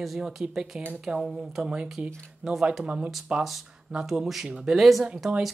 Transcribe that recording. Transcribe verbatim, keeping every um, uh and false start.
Aqui pequeno, que é um tamanho que não vai tomar muito espaço na tua mochila, beleza? Então é isso.